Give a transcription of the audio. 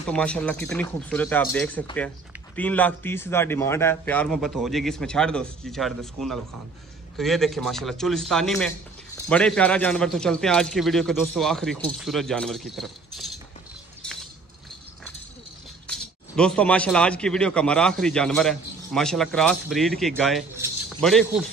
तो माशाल्लाह कितनी खूबसूरत है, आप देख सकते हैं। 3,30,000 डिमांड है, प्यार मोहब्बत हो जाएगी इसमें। छाड़ दो जी, छाड़ दो, सुकून नाल खान। तो ये देखें माशाल्लाह चोलिस्तानी में बड़े प्यारा जानवर। तो चलते हैं आज की वीडियो के दोस्तों आखिरी खूबसूरत जानवर की तरफ। दोस्तों माशाल्लाह आज की वीडियो का हमारा आखिरी जानवर है, माशाल्लाह क्रॉस ब्रीड की गाय, बड़े खूबसूरत।